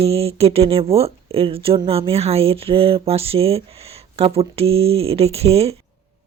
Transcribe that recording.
কেটে নেব। এর জন্য আমি হাইয়ের পাশে কাপড়টি রেখে।